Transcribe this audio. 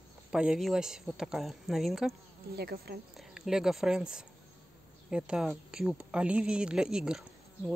Появилась вот такая новинка. Lego Friends. Lego Friends. Это кьюб Оливии для игр.